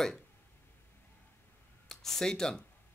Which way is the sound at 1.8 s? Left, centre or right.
Centre.